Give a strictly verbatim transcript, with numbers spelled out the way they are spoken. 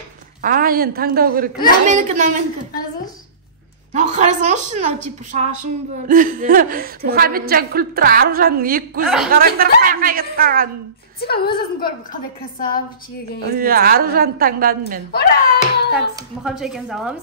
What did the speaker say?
А, енді таңдау керек. Мынау менікі, мынау менікі. Қарасаңызшы. Мынау, қарасаңызшы, мынау типа шашым бар. Мұхамеджан күліп тұр, Аружанның екі көзін қараңдар, қай кетіп қалған. Типа өз өзін көріп, қандай красавчик екен. Иә, Аружанды таңдадым мен. Так, Мұхамеджан екеуміз аламыз.